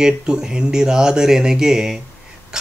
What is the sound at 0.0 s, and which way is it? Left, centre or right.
Speech, centre.